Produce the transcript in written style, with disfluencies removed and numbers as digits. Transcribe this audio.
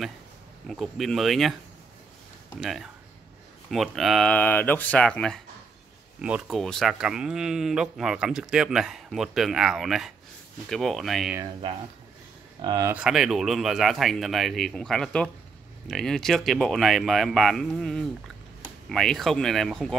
Này, một cục pin mới nhá. Này, một đốc sạc này, một củ sạc cắm đốc hoặc là cắm trực tiếp này, một tường ảo này. Một cái bộ này giá khá đầy đủ luôn và giá thành lần này thì cũng khá là tốt. Đấy, như trước cái bộ này mà em bán máy không này này mà không có.